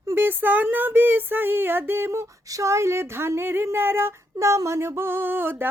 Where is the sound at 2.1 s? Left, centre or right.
Right.